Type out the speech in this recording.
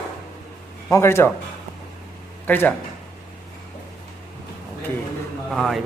മോൻ കഴിച്ചോ? കഴിച്ചാ? ഓക്കെ. ആ.